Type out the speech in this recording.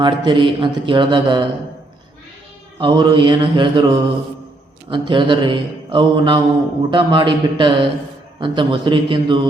ಮಾಡ್ತೀರಿ ಅಂತ ಕೇಳಿದಾಗ ಅವರು ಏನು ಹೇಳಿದರು ಅಂತ ಹೇಳಿದ್ರಿ, ಅವು ನಾವು ಊಟ ಮಾಡಿ ಬಿಟ್ಟ ಅಂತ ಮೊಸರು ತಿಂದು.